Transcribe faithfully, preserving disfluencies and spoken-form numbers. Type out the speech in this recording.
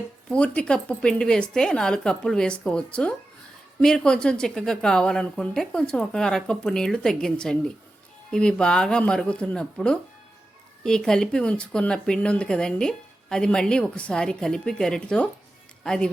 పూర్తి కప్పు పిండి వేస్తే నాలుగు కప్పులు వేసుకోవచ్చు. మీరు కొంచెం చిక్కగా కావాలనుకుంటే కొంచెం ఒక అరకప్పు నీళ్లు తగ్గించండి. ఇవి బాగా మరుగుతున్నప్పుడు ఈ కలిపి ఉంచుకున్న పిండి ఉంది కదండి, అది మళ్ళీ ఒకసారి కలిపి గరిటతో అది.